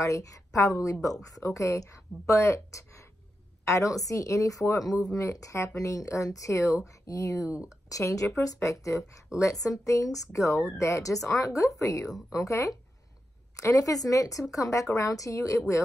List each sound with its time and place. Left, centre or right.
0.0 s a woman's voice: left